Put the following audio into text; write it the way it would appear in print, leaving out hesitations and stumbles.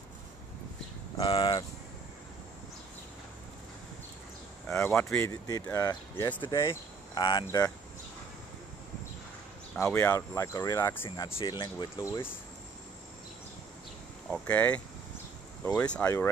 What we did yesterday, and now we are like relaxing and chilling with Louis. Okay, Louis, are you ready?